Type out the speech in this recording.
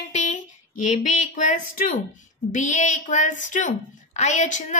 ఏంటి? AB equals to BA equals to I వచ్చిందా?